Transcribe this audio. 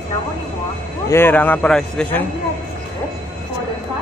ये है रांगापारा स्टेशन।